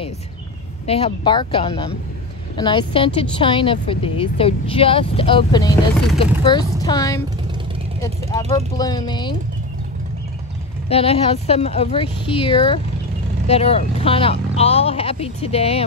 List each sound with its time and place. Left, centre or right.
0.8 s a woman's voice: centre
10.9 s a woman's voice: centre